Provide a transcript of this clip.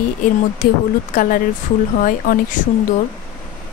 এর মধ্যে হলুদ কালারের ফুল হয়, অনেক সুন্দর।